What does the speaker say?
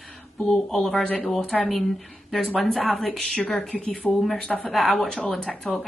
Blow all of ours out the water. I mean, there's ones that have like sugar cookie foam or stuff like that. I watch it all on TikTok.